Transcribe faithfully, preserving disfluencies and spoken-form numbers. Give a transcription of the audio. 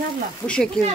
Bu şekilde.